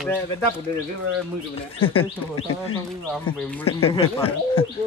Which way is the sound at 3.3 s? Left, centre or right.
Centre.